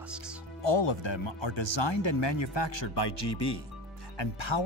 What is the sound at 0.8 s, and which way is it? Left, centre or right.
Speech, left.